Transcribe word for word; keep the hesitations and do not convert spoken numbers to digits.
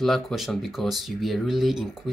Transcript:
Question because you were really inquisitive.